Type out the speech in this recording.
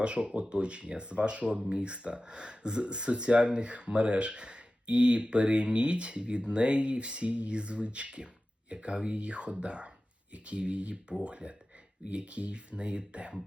Вашого оточення, з вашого міста, з соціальних мереж і перейміть від неї всі її звички, яка в її хода, який в її погляд, який в неї темп.